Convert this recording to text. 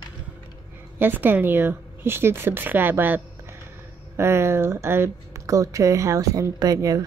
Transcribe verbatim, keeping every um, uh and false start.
Just telling you, you should subscribe or, or I'll go to your house and burn your